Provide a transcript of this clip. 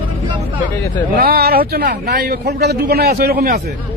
না, আর হচ্ছে না, না, এই খড়কুটাতে ডুবানো আছে, ওইরকমই আছে।